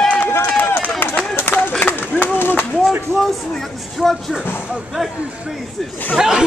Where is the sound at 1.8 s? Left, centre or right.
Left.